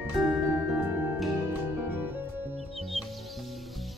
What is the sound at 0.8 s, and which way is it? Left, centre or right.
Music, right.